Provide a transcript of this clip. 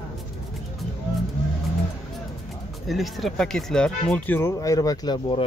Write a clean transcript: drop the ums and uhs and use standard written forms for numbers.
Elektropaketlar, multirul, airbaglar bor.